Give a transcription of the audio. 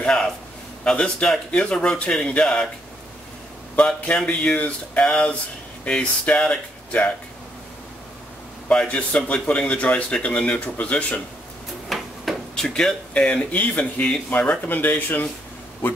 Have. Now this deck is a rotating deck, but can be used as a static deck by just simply putting the joystick in the neutral position. To get an even heat, my recommendation would